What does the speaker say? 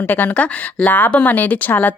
కనుక లాభం అనేది చాలా.